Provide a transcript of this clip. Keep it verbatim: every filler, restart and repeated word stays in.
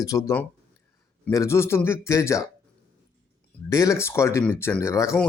చూద్దాం. మీరు చూస్తుంది తేజ డీలక్స్ క్వాలిటీ మిర్చి అండి. రకం.